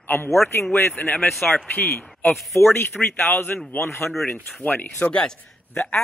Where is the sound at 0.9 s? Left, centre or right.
Left.